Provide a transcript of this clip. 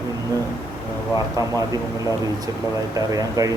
ഇന്ന് വാർത്താമാധ്യമങ്ങളിൽ അറിയിച്ചിട്ടുള്ളതായിട്ട് അറിയാൻ കഴിയും.